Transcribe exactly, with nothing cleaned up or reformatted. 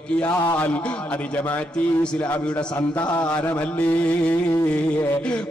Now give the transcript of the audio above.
ാൽ അത് ജമാഅത്തെ ഇസ്ലാമിയുടെ സന്താനമല്ലേ?